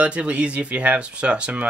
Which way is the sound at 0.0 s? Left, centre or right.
Right.